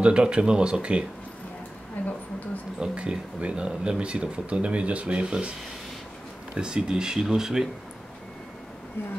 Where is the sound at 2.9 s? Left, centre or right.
Right.